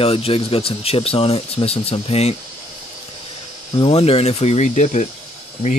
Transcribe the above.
How the jig's got some chips on it. It's missing some paint. We were wondering if we redip it,